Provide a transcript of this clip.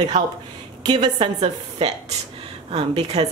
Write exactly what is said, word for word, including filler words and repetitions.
Help give a sense of fit, um, because